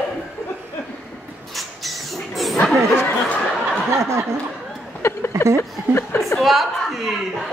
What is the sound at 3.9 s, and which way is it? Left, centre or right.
Snicker, right.